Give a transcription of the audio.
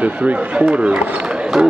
To 3/4.